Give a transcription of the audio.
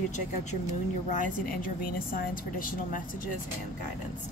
You check out your moon, your rising, and your Venus signs for additional messages and guidance.